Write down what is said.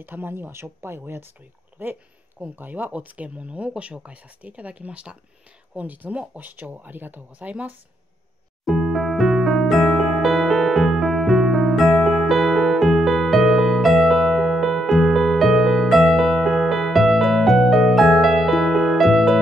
たまにはしょっぱいおやつということで、今回はお漬物をご紹介させていただきました。本日もご視聴ありがとうございます。